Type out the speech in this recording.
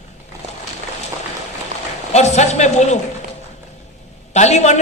और सच में बोलूं, ताली मारने।